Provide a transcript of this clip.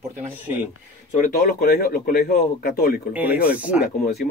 En las escuelas. Sí, sobre todo los colegios católicos, los colegios de cura, como decimos.